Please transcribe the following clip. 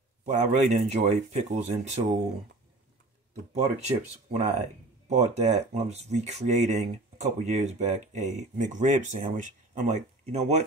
But I really didn't enjoy pickles until the butter chips when I bought that when I was recreating a couple years back a McRib sandwich. I'm like, you know what?